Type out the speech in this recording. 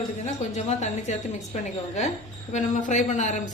அப்படின்னா கொஞ்சமாக தண்ணி சேர்த்து மிக்ஸ் பண்ணிக்கோங்க. இப்போ நம்ம ஃப்ரை பண்ண ஆரம்பிச்சு.